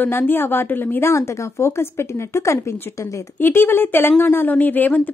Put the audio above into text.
నంది అవార్డుల మీద అంతగా ఫోకస్ పెట్టినట్టు కనిపించటం లేదు. ఇటీవలే తెలంగాణలోని రేవంత్